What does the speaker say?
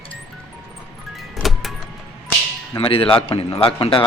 இந்த மாதிரி இதை லாக் பண்ணிடணும். லாக் பண்ணிட்டா.